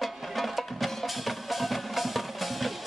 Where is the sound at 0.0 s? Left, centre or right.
Centre.